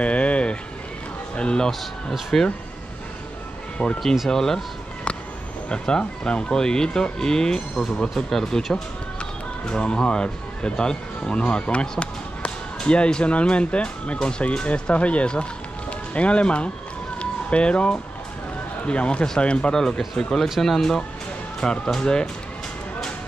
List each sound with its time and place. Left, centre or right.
0.0 s a sound: left
1.3 s speech: centre
1.7 s speech: centre
4.0 s speech: centre
5.7 s speech: centre
9.2 s speech: centre
17.2 s music: left
18.9 s speech: left
19.7 s speech: centre